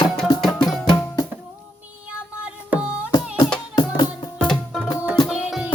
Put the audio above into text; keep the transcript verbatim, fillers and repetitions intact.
তুমি আমার মনের মানুষ, মনেরই।